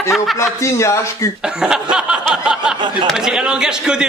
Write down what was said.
Et au platine, il y a HQ. On dirait un langage codé.